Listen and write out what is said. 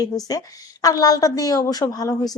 হয়েছে। আর লালটা দিয়ে অবশ্য ভালো হয়েছে।